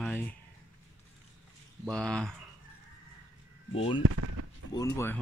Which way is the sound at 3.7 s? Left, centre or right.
Centre.